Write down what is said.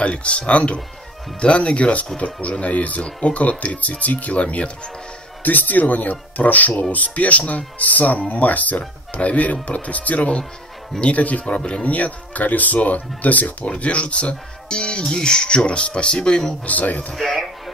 Александру данный гироскутер уже наездил около 30 километров. Тестирование прошло успешно, сам мастер проверил, протестировал, никаких проблем нет, колесо до сих пор держится. И еще раз спасибо ему за это.